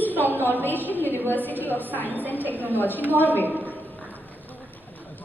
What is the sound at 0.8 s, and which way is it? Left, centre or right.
Speech, right.